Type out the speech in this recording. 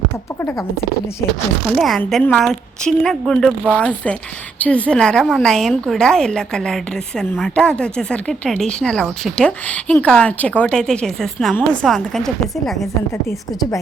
తప్పకుండా కమెంట్ సెక్షన్లో షేర్ చేసుకోండి. అండ్ then మా చిన్న గుండు బాస్ చూస్తున్నారా, మా నయన్ కూడా yellow colour dress అనమాట. అది వచ్చేసరికి ట్రెడిషనల్ అవుట్ఫిట్. ఇంకా చెక్అవుట్ అయితే చేసేస్తున్నాము. సో అందుకని చెప్పేసి లగేజ్ అంతా తీసుకొచ్చి.